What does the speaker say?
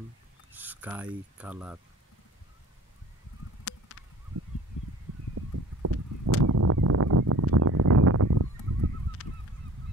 Sky colour.